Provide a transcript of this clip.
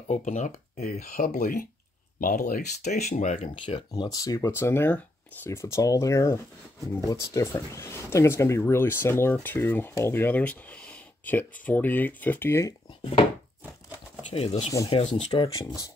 Open up a Hubly Model A station wagon kit. Let's see what's in there. See if it's all there and what's different. I think it's going to be really similar to all the others. Kit 4858. Okay, this one has instructions.